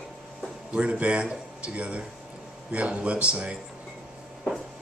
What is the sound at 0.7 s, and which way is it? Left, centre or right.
Speech, right.